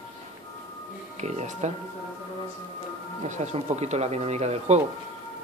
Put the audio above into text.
Que ya está. Esa es un poquito la dinámica del juego.